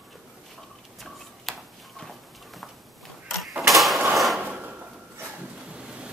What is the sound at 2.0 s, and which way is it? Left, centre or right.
Clip-clop, centre.